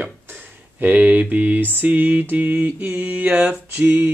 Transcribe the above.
A, B, C, D, E, F, G.